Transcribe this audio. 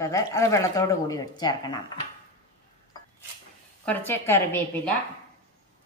അത് വെള്ളത്തോട് കൂടി ചേർക്കണം. കുറച്ച് കറിവേപ്പില.